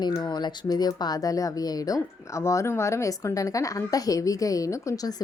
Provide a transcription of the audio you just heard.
నేను లక్ష్మీదేవి పాదాలు అవి వేయడం వారం వారం వేసుకుంటాను, కానీ అంత హెవీగా వేయను, కొంచెం.